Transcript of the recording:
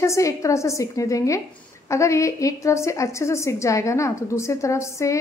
अच्छे से एक तरह से सिकने देंगे। अगर ये एक तरफ से अच्छे से सिक जाएगा ना तो दूसरी तरफ से।